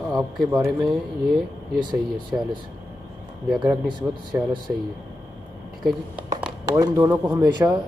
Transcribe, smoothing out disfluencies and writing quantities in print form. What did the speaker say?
आपके बारे में ये सही है, सियालिस वियाग्रा की निस्बत सियालिस सही है, ठीक है जी। और इन दोनों को हमेशा